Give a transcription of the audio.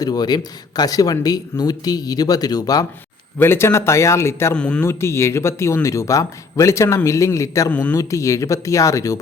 രൂപ വരെയും, കശുവണ്ടി 120 രൂപ, വെളിച്ചെണ്ണ തയ്യാർ ലിറ്റർ 371 രൂപ, വെളിച്ചെണ്ണ മില്ലിംഗ് ലിറ്റർ 376 രൂപ.